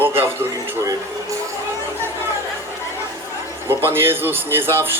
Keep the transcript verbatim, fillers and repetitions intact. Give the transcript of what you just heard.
Boga w drugim człowieku. Bo Pan Jezus nie zawsze